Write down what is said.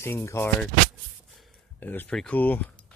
Car. It was pretty cool.